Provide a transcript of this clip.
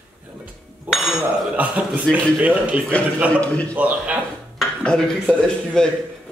Ja, mit. Das ist eklig, ne? Das ist richtig eklig. Ah, du kriegst halt echt viel weg.